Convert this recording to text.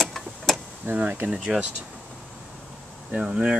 Then I can adjust down there.